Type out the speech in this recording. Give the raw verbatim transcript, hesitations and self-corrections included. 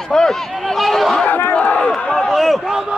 Hurt.